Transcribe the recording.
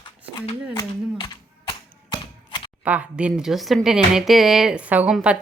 Smell అలా ఉంది మా. దీన్ని చూస్తుంటే నేనైతే సగం.